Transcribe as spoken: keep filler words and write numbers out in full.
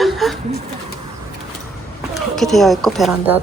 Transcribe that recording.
이렇게 되어 있고 베란다.